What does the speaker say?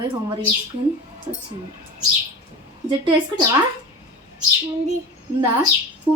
Homework చేసుకొని వచ్చింది. జుట్టు వేసుకుంటావా? ఉందా?